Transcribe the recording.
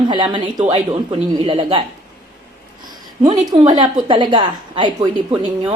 Halaman na ito ay doon po ninyo ilalagay. Ngunit kung wala po talaga, ay pwede po ninyo.